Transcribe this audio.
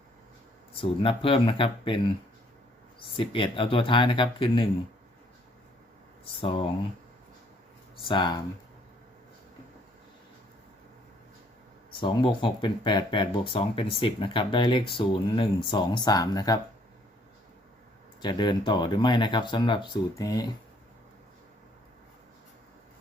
0นับเพิ่มนะครับเป็น 11 เอาตัวท้ายนะครับคือ 1 2 3 2บวก6เป็น 8 8บวก2เป็น 10นะครับ ได้เลข 0 1 2 3 นะครับ จะเดินต่อหรือไม่นะครับสำหรับสูตรนี้